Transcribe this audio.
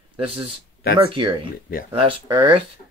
This is Mercury. Yeah. And that's Earth.